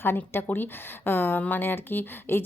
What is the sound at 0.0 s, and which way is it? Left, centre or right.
Speech, left.